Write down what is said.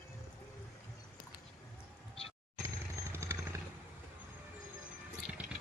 (no speech)